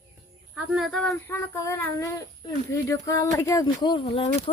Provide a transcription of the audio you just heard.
আপনি তো মনে করেন আপনি ভিডিও করার লাগে করবো আমি।